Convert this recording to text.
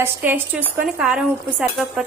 Taste చూసుకొని కారం ఉప్పు సరిపోకపోతే.